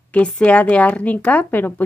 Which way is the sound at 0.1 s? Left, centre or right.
Left.